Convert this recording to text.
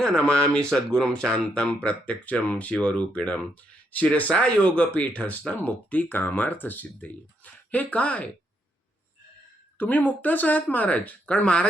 नमामि सद्गुरुम शांतम प्रत्यक्षम शिवरूपिणम शिरसा योगपीठस्थम मुक्ती कामार्थ सिद्धये. हे काय, तुम्ही मुक्तच आहात महाराज, कारण महाराज.